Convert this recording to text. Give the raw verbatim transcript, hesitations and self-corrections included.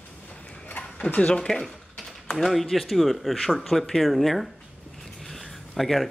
which is okay. You know, you just do a, a short clip here and there. I got a